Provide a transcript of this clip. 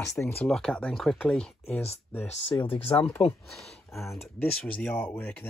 Last thing to look at then quickly is the sealed example, and this was the artwork.